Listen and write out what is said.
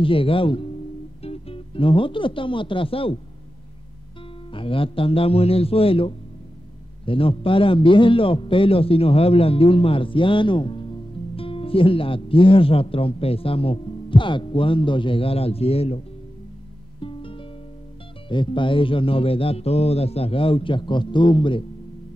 Llegado. Nosotros estamos atrasados. A gata andamos en el suelo. Se nos paran bien los pelos si nos hablan de un marciano. Si en la tierra trompezamos, ¿pa' cuándo llegar al cielo? Es pa' ellos novedad todas esas gauchas costumbres.